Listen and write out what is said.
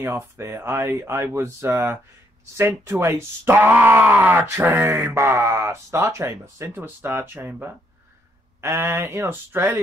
Off there. I was sent to a star chamber. Star chamber. Sent to a star chamber. And in Australia,